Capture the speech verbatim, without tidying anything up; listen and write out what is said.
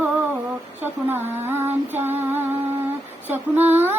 शकुनांच्या, शकुना.